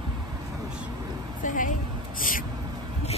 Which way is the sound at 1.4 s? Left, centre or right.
Left.